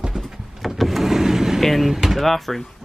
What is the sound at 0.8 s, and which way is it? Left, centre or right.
Vehicle, centre.